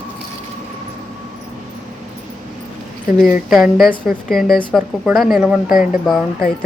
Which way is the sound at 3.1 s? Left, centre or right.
Left.